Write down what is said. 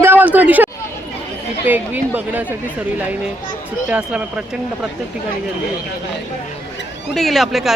ही penguin बघण्यासाठी सर्व line आहे. सुट्ट्या असल्यामुळे प्रचंड प्रत्येक ठिकाणी गर्दी आहे. कुठे गेले आपले?